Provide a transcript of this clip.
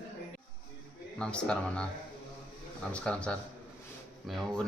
నమస్కారం అన్న. నమస్కారం సార్. మేము ఊరి.